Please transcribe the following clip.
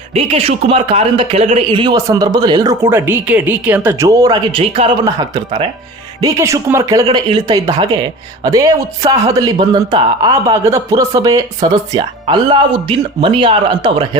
DK Shivakumar ಕಾರಿಂದ ಕೆಳಗಡೆ ಇಳಿಯುವ ಸಂದರ್ಭದಲ್ಲಿ ಎಲ್ಲರೂ ಕೂಡ ಡಿಕೆ ಡಿಕೆ ಅಂತ ಜೋರಾಗಿ ಜೈಕಾರವನ್ನ ಹಾಕ್ತಿರ್ತಾರೆ. ಡಿಕೆ ಶಿವಕುಮಾರ್ ಕೆಳಗಡೆ ಇಳಿತಾ ಇದ್ದ ಹಾಗೆ ಅದೇ ಉತ್ಸಾಹದಲ್ಲಿ ಬಂದಂತ ಆ ಭಾಗದ ಪುರಸಭೆ ಸದಸ್ಯ ಅಲ್ಲಾವುದ್ದೀನ್ ಮನಿಯಾರ್ ಅಂತ ಅವರ ಹೆಸರು.